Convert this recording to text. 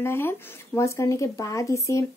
है। वॉश करने के बाद इसे।